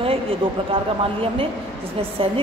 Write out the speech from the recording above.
है ये दो प्रकार का मान लिया हमने, जिसमें सैनिक।